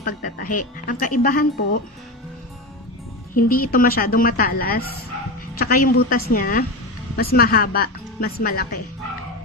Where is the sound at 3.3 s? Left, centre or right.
Left.